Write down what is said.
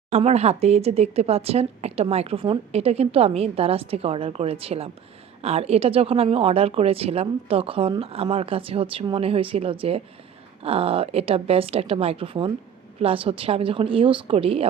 আমার হাতে এই যে দেখতে পাচ্ছেন একটা মাইক্রোফোন, এটা কিন্তু আমি দারাজ থেকে অর্ডার করেছিলাম। আর এটা যখন আমি অর্ডার করেছিলাম তখন আমার কাছে হচ্ছে মনে হয়েছিল যে এটা বেস্ট একটা মাইক্রোফোন। প্লাস হচ্ছে আমি যখন ইউজ করি।